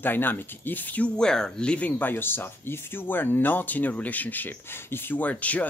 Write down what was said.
Dynamic. If you were living by yourself, if you were not in a relationship, if you were just